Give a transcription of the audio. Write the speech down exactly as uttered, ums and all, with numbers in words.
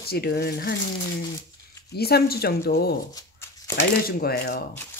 껍질은 한 이, 삼 주 정도 말려준 거예요.